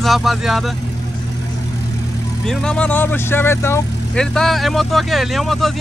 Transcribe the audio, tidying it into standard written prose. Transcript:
Rapaziada. Vindo na manobra o Chevetão. Ele tá... É motor aqui, ele é um motorzinho.